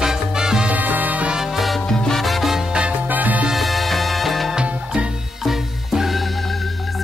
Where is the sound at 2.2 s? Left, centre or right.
Centre.